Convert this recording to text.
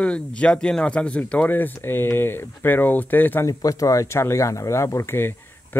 Ya tiene bastantes suscriptores, pero ustedes están dispuestos a echarle ganas, ¿verdad? Porque